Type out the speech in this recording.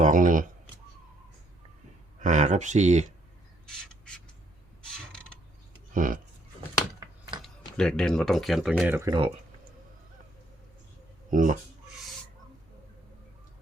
2 1 5กับ4เลขเด่นบ่ต้องเขียนตัวใหญ่หรอกพี่น้อง เห็นบ่